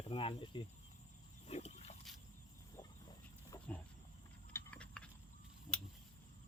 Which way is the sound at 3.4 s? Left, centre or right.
Centre.